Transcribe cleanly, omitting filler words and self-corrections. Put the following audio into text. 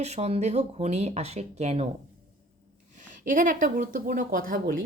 সন্দেহ ঘনিয়ে আসে কেন? এখানে একটা গুরুত্বপূর্ণ কথা বলি।